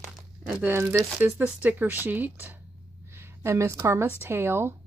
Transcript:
And then this is the sticker sheet and Miss Karma's tail.